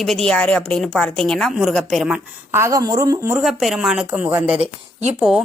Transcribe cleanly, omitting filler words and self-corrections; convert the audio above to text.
அதிபதி யாரு அப்படின்னு பார்த்தீங்கன்னா முருகப்பெருமான். ஆக முருகப்பெருமானுக்கு உகந்தது. இப்போ